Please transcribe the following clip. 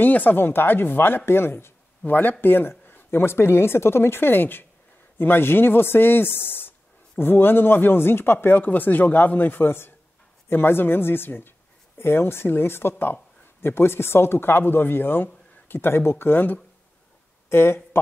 Essa vontade, vale a pena, gente. Vale a pena. É uma experiência totalmente diferente. Imagine vocês voando num aviãozinho de papel que vocês jogavam na infância. É mais ou menos isso, gente. É um silêncio total. Depois que solta o cabo do avião, que está rebocando, é